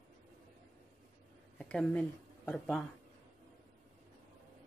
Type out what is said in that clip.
هكمل 4.